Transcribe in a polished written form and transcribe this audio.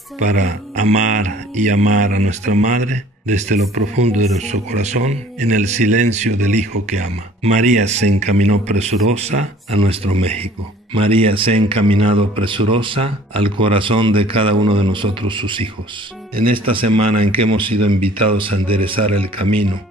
para amar y amar a nuestra Madre desde lo profundo de nuestro corazón, en el silencio del Hijo que ama. María se encaminó presurosa a nuestro México. María se ha encaminado presurosa al corazón de cada uno de nosotros, sus hijos. En esta semana en que hemos sido invitados a enderezar el camino